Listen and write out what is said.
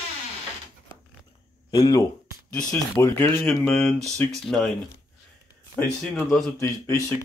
Hello, this is Bulgarian Man 69. I've seen a lot of these basic